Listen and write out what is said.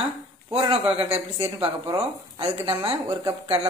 பூரண கொழுக்கட்டை எப்படி செய்யணும்னு பார்க்க போகிறோம். அதுக்கு நம்ம ஒரு கப் கடலை.